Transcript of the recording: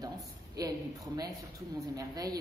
Danse. Et elle lui promet surtout monts et merveilles.